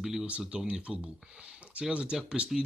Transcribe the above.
Били в световния футбол. Сега за тях предстои.